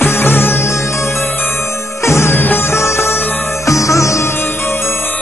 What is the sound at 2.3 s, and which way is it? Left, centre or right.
Music, left.